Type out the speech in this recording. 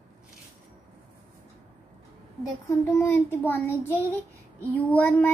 ଦେଖନ୍ତୁ, ମୁଁ ଏମିତି ବନେଇଛି। You are my.